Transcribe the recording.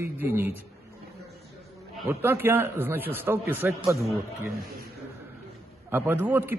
Соединить. Вот так я, значит, стал писать подводки. А подводки